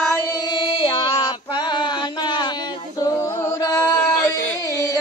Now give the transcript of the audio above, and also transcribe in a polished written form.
अपना।